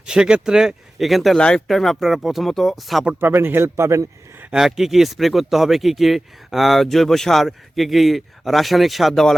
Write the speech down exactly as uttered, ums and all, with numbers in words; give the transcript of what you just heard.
সেক্ষেত্রে এখান থেকে লাইফ টাইম আপনারা প্রথমত সাপোর্ট পাবেন, হেল্প পাবেন, কী কী স্প্রে করতে হবে, কী কী জৈব সার, কী কী রাসায়নিক সার দেওয়া।